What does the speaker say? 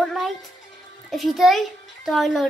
Fortnite? If you do, download.